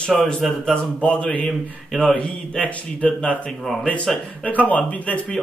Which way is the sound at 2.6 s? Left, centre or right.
Left.